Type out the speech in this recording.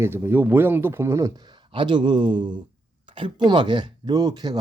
요 모양도 보면은 아주 그 깔끔하게 이렇게.